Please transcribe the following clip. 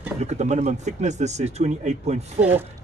Look at the minimum thickness. This is 28.4.